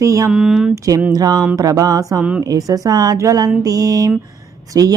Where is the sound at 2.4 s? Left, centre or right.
Right.